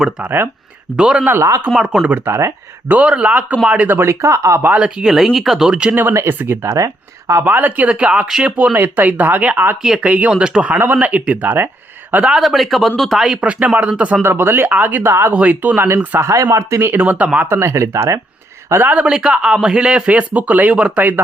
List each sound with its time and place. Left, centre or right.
0.3 s speech: right
0.9 s speech: centre
2.0 s speech: right
4.6 s speech: centre
5.0 s speech: centre
5.9 s speech: right
7.4 s speech: right
8.7 s speech: right
12.3 s speech: centre
13.4 s speech: centre
14.2 s speech: right
16.1 s speech: right; by 17.5 s centre
17.5 s speech: right
18.7 s speech: right